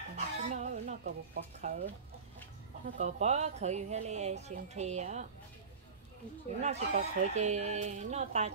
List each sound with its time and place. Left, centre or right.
0.1 s a sound: right
3.0 s speech: right
6.6 s speech: right